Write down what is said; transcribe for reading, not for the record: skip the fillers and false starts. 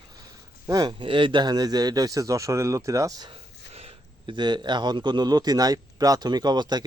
হ্যাঁ, এই দেখেন, এই যে এটা হচ্ছে যশোরের লতিরাজ। এই যে এখন কোনো লতি নাই, প্রাথমিক অবস্থায়।